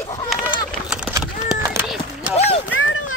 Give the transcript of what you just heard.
Nerd.